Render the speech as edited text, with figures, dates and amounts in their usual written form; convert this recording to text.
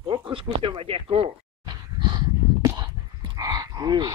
Okos kutya vagy, Eko!